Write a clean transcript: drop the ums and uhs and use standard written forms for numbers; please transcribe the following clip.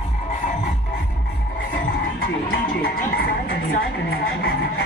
DJ, DJ, D, Sai Ganesh.